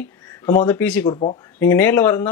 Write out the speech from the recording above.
நம்ம வந்து பிசி கொடுப்போம். நீங்கள் நேரில் வரதுனா.